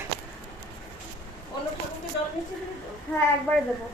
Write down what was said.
অন্য ঠাকুরকে জল মিশিয়ে দিবি তো? হ্যাঁ, একবারে দেবো।